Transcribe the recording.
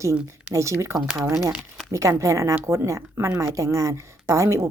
ริง ๆ ในชีวิตของเขานะเนี่ยมีการ plan อนาคตเนี่ยมั่นหมายแต่งงาน ต่อให้มีอุ